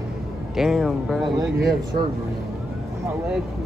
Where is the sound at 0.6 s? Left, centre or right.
Centre.